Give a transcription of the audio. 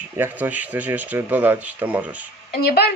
Jak coś chcesz jeszcze dodać, to możesz. Nie.